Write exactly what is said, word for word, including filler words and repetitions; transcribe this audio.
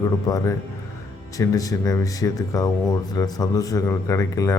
கொடுப்பாரு. சின்ன சின்ன விஷயத்துக்காகவும் ஒரு சில சந்தோஷங்கள் கிடைக்கல.